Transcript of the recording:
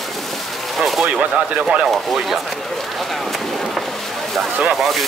好，鲑鱼，我知影这个化料换鲑鱼啊。来，手啊，帮我。